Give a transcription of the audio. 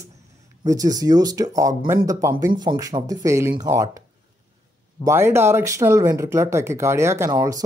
which is used to augment the pumping function of the failing heart. Bidirectional ventricular tachycardia can also